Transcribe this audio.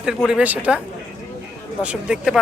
পরিবেশ এটা দর্শক দেখতে।